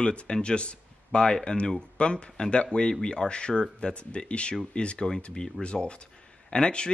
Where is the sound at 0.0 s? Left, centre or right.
Left.